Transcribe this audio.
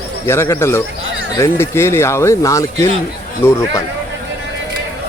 ఎర్రగడ్డలు 2 కేలు 50, 4 కేలు 100 రూపాయలు.